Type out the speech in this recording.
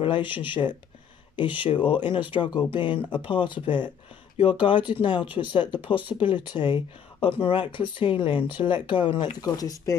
Relationship issue or inner struggle being a part of it. You are guided now to accept the possibility of miraculous healing, to let go and let the goddess be.